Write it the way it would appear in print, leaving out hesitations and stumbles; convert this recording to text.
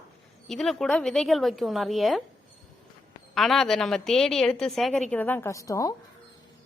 இதில் கூட விதைகள் வைக்கும் நிறைய. ஆனால் அதை நம்ம தேடி எடுத்து சேகரிக்கிறது தான் கஷ்டம்.